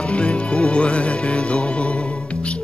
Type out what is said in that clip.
Recuerdos.